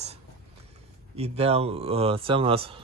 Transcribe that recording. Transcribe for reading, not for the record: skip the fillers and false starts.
Іде, це у нас.